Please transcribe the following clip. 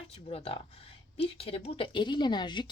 Ki burada bir kere burada eril enerji.